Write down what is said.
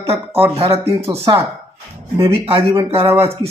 तक और धारा 307 में भी आजीवन कारावास की।